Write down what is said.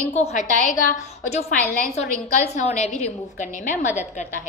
को हटाएगा और जो फाइन लाइंस और रिंकल्स हैं उन्हें भी रिमूव करने में मदद करता है।